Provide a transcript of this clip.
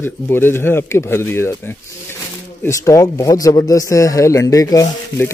बोरे जो है आपके भर दिए जाते हैं। स्टॉक बहुत ज़बरदस्त है लंडे का, लेकिन।